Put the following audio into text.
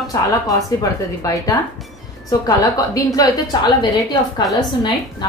చాలా కాస్ట్లీ పడుతుంది బయట. సో కలర్ దీంట్లో అయితే చాలా variety of colours ఉన్నాయి.